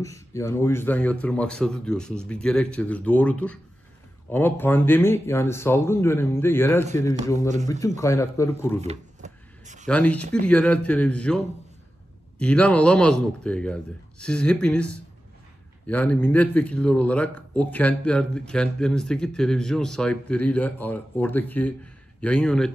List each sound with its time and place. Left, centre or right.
0.3 s a man's voice: centre
7.3 s a man's voice: right
7.8 s speech: centre
8.8 s a sound: right
9.8 s a man's voice: centre